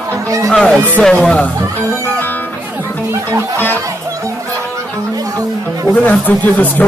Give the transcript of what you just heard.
All right, so we're gonna have to give this.